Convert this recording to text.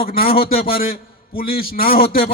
না হতে পারে, পুলিশ না হতে।